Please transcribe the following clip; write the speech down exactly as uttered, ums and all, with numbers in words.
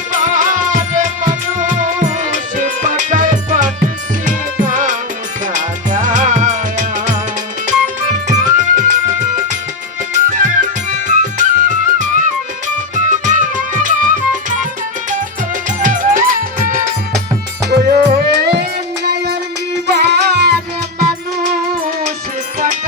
পারে মানুষ পাঠায় পানসি নাও সাজায়া। ওই নায়র নিবারে মানুষ।